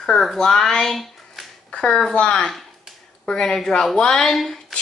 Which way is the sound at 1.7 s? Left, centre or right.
Centre.